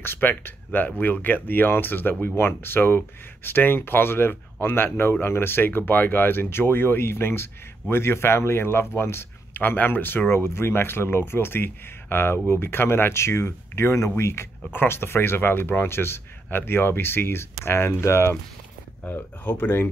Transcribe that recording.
Expect that we'll get the answers that we want. So staying positive on that note, I'm going to say goodbye, guys. Enjoy your evenings with your family and loved ones. I'm Amrit Soora with RE/MAX Little Oak Realty. We'll be coming at you during the week across the Fraser Valley branches at the RBCs, and hoping to